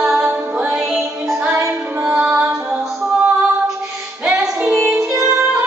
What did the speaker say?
Boinn chaidh mar a chòc, measg.